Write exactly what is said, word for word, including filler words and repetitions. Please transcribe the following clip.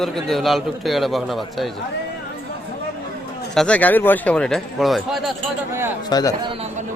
কিন্তু লাল টুকটুকে একটা বকনা বাচ্চা। এই যে চাচা, গাভীর বয়স কেমন এটা বড় ভাই? ছয় দাঁত।